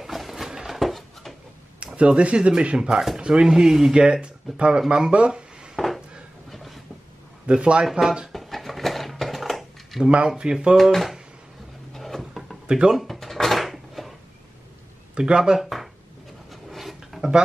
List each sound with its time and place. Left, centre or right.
0.0 s a sound: centre
2.0 s speech: right
6.5 s vehicle: centre
7.4 s speech: right
7.8 s speech: centre
8.3 s a sound: centre
10.0 s speech: centre
10.8 s speech: centre
11.9 s drawer open or close: centre
12.6 s speech: centre
12.9 s drawer open or close: centre
15.1 s speech: centre
15.6 s a sound: centre